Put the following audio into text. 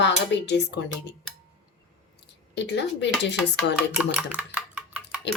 బాగా బీట్ చేసుకోండి. ఇది ఇట్లా బీట్ చేసేసుకోవాలి ఎగ్ మొత్తం.